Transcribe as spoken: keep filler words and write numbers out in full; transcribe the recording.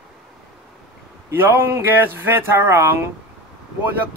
Youngest veteran. Well, you